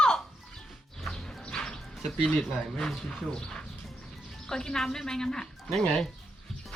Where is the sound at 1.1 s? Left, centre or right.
Centre.